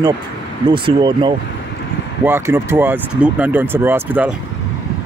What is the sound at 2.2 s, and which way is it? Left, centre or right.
Speech, centre.